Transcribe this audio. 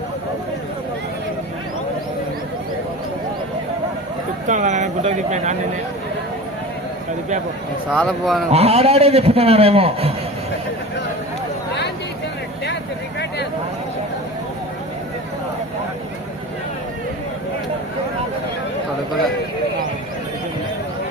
చెప్తాను గుడ్డకు తిప్పినా నేనే అది పేపర్. చాలా బాగా. ఆడాడే తిప్పుతున్నారేమో. తొడుకులే.